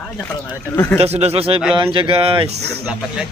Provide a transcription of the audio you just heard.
Kita sudah selesai belanja, guys.